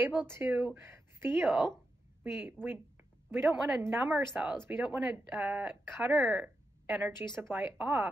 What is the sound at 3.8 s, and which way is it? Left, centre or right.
Speech, right.